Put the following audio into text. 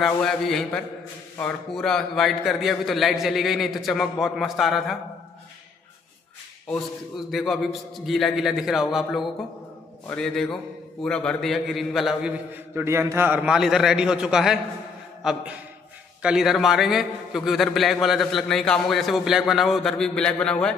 हुआ है अभी यहीं पर, और पूरा वाइट कर दिया। अभी तो लाइट चली गई, नहीं तो चमक बहुत मस्त आ रहा था। और उस देखो अभी गीला गीला दिख रहा होगा आप लोगों को। और ये देखो पूरा भर दिया ग्रीन वाला भी जो डिजाइन था। और माल इधर रेडी हो चुका है। अब कल इधर मारेंगे क्योंकि उधर ब्लैक वाला जब तक नहीं काम होगा, जैसे वो ब्लैक बना हुआ उधर भी ब्लैक बना हुआ है।